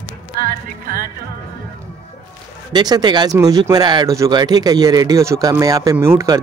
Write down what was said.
देख सकते हैं गाइस म्यूजिक मेरा ऐड हो चुका है, ठीक है, ये रेडी हो चुका है। मैं यहाँ पे म्यूट कर।